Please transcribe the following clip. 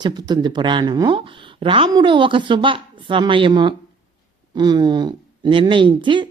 చెబుతుంది పురాణము. రాముడు ఒక శుభ సమయము నిర్ణయించి.